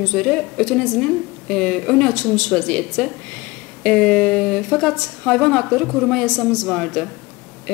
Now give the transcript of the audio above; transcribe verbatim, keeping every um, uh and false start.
Üzere ötenazinin e, önü açılmış vaziyette. E, fakat hayvan hakları koruma yasamız vardı.